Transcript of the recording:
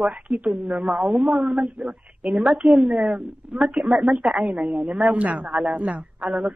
وحكيتهم معه، وما عملت يعني ما التقينا، يعني ما وصلنا على.